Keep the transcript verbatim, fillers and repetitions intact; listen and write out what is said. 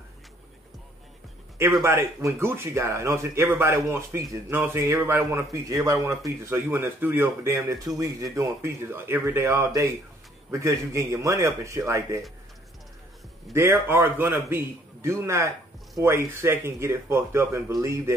Everybody, when Gucci got out, you know what I'm saying? Everybody wants features. You know what I'm saying? Everybody want a feature. Everybody want a feature. So you in the studio for damn near two weeks just doing features every day, all day, because you getting your money up and shit like that. There are gonna be, do not for a second get it fucked up and believe that.